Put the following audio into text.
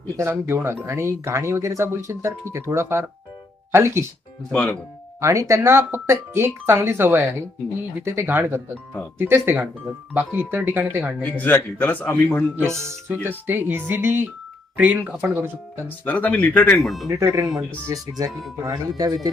की त्याला आम्ही घेऊन आलो. आणि घाणी वगैरेचा बोलशील तर ठीक आहे, थोडाफार हलकीशी. आणि त्यांना फक्त एक चांगली सवय आहे की जिथे ते घाण करतात तिथेच ते घाण करतात, बाकी इतर ठिकाणी ते घाण नाही करत. एक्झॅक्टली, त्यालाच आम्ही म्हणतो. Yes. So ते इझिली ट्रेन आपण करू शकतो त्यांना. त्यालाच आम्ही लिटर ट्रेन म्हणतो. लिटर ट्रेन म्हणतो. Yes, exactly. आणि त्या व्यतिरिक्त.